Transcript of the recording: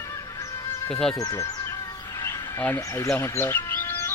तसाच उठलो आणि आईला म्हटलं.